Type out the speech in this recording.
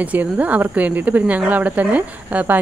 ചെയ്യുന്നത് അവർക്ക് വേണ്ടിയിട്ട്. പിന്നെ ഞങ്ങൾ അവിടെ തന്നെ.